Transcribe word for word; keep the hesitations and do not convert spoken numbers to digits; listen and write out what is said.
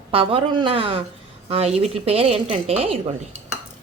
Power ఉన్న వీటి పేరు ఏంటంటే ఇదిగోండి.